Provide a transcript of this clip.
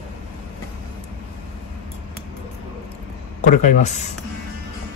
これ買います。